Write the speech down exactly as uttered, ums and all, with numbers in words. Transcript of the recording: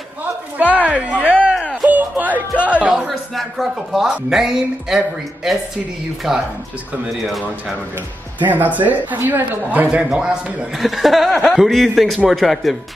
Five, yeah! Oh my God! Y'all heard Snap, Crackle, Pop? Name every S T D you've caught. Just chlamydia a long time ago. Damn, that's it? Have you had a lot? Damn, damn, don't ask me then. Who do you think's more attractive?